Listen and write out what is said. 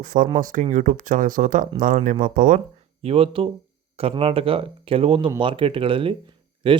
Farmers king YouTube ಚಾನಲ್ಗೆ ಸ್ವಾಗತ. ನಾನು ನಿಮ್ಮ ಪವನ್. ಇವತ್ತು ಕರ್ನಾಟಕ ಕೆಲವೊಂದು ಮಾರ್ಕೆಟ್ಗಳಲ್ಲಿ.